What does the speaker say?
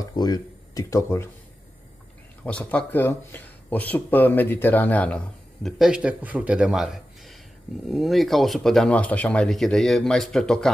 Cu TikTok-ul. O să fac o supă mediteraneană de pește cu fructe de mare. Nu e ca o supă de-a noastră așa mai lichidă, e mai spre tocan.